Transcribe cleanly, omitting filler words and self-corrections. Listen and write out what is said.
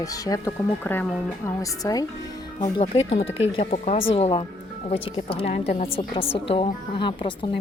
Ще в такому кремовому. А ось цей в блакитному, такий, як я показувала. Ви тільки погляньте на цю красоту. Ага, просто.